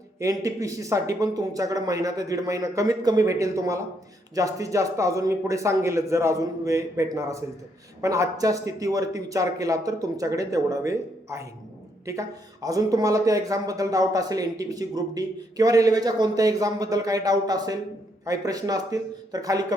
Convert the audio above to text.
NTPCसाठी पण तुमच्याकडे महिना ते दीड महिना कमीत कमी भेटेल तुम्हाला. जास्तीत जास्त अजून मी पुढे सांगेलच जर अजून वेळ भेटणार असेल तर, पण आजच्या स्थितीवरती विचार केला तर तुमच्याकडे तेवढा वेळ आहे. ठीक आहे. अजून तुम्हाला त्या एक्झामबद्दल डाऊट असेल, NTPC group D किंवा रेल्वेच्या कोणत्या एक्झामबद्दल काही डाऊट असेल, काही प्रश्न असतील तर खाली.